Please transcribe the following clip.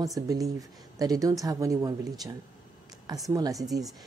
Want to believe that they don't have only one religion, as small as it is.